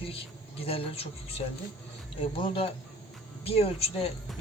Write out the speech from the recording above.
Giderleri çok yükseldi. Bunu da bir ölçüde.